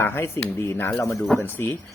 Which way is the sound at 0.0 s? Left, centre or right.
Left.